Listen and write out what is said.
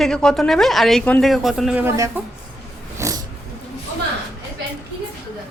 থেকে কত নেবে আর এই কোণ থেকে কত নেবে এবার দেখো।